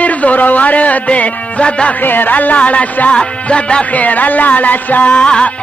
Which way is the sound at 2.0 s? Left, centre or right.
Left.